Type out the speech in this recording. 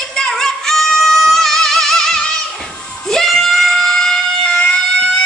Yeah!